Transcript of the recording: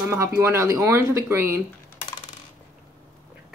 I'm gonna help you. Want on the orange or the green?